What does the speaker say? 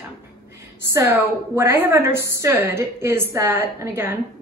So what I have understood is that, and again,